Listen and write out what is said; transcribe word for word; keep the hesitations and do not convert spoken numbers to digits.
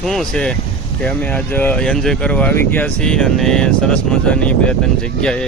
શું છે કે અમે આજ એન્જોય કરવા આવી ગયા છીએ અને સરસ મજાની બે ત્રણ જગ્યાએ.